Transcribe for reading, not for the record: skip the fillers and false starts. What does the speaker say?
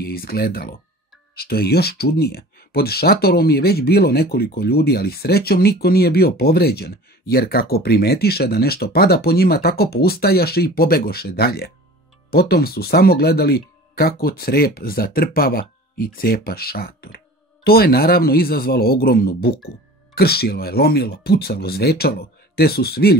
Izgledalo. Što je još čudnije, pod šatorom je već bilo nekoliko ljudi, ali srećom niko nije bio povređen, jer kako primetiše da nešto pada po njima, tako poustajaše i pobegoše dalje. Potom su samo gledali kako crep zatrpava i cepa šator. To je naravno izazvalo ogromnu buku. Kršilo je, lomilo, pucalo, zvečalo, te su svi